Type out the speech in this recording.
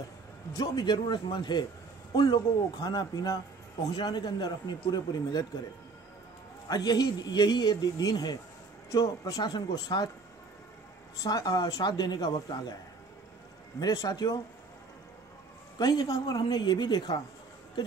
जो भी ज़रूरतमंद है उन लोगों को खाना पीना पहुंचाने के अंदर अपनी पूरी पूरी मदद करे। आज यही ये दिन है जो प्रशासन को साथ देने का वक्त आ गया है। मेरे साथियों, कई जगह पर हमने ये भी देखा कि।